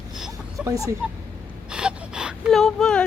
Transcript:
Spicy. โรเบิร์ต.